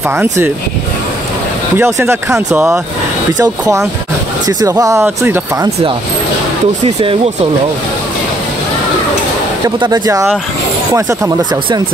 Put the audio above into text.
房子，不要现在看着比较宽，其实的话，这里的房子啊，都是一些握手楼。要不带大家逛一下他们的小巷子。